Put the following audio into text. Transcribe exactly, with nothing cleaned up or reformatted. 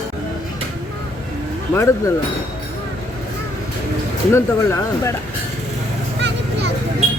ಮಾಡಿದ್ನಲ್ಲ, ಇನ್ನೊಂದು ತಗೊಳ್ಳ? ಬೇಡ.